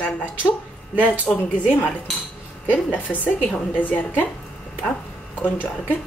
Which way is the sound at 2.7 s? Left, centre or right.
Left.